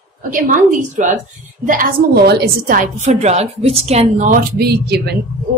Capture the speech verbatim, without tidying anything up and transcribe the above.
Okay, among these drugs, the esmolol is a type of a drug which cannot be given.